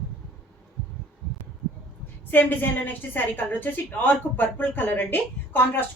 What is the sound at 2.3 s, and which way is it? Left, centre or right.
A woman's voice, left.